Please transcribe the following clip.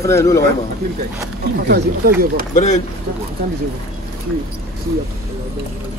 Fana n'o la wa ma. Attends, je vois. Bere. Attends, je vois. Si.